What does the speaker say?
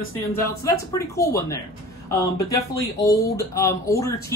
Stands out. So that's a pretty cool one there. But definitely older.